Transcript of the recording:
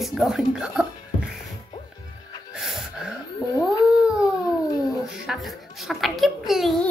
Is going on? Ooh, shut.